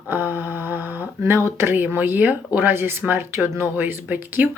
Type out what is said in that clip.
не отримує у разі смерті одного із батьків.